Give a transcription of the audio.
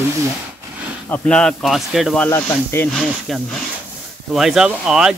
दिया, अपना कास्केट वाला कंटेन है इसके अंदर। तो भाई साहब आज।